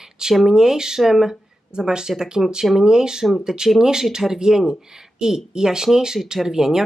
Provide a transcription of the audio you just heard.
Ciemniejszym, zobaczcie, takim ciemniejszym, tej ciemniejszej czerwieni i jaśniejszej czerwieni.